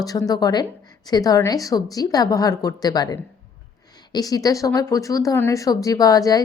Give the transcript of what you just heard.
পছন্দ করেন সে ধরনের সবজি ব্যবহার করতে পারেন। এই শীতের সময় প্রচুর ধরনের সবজি পাওয়া যায়।